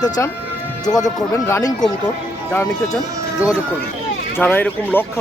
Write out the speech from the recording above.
চান যোগাযোগ করবেন। রানিং কবুতর যারা নিতে চান যোগাযোগ করবেন। যারা এরকম লক্ষা।